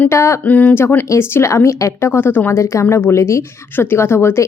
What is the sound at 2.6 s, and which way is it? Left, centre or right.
A woman's voice, left.